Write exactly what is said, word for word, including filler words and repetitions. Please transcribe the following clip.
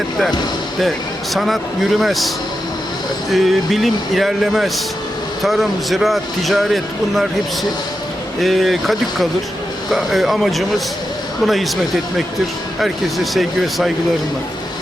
De sanat yürümez, e, bilim ilerlemez, tarım, ziraat, ticaret bunlar hepsi e, kadük kalır. E, amacımız buna hizmet etmektir. Herkese sevgi ve saygılarımla.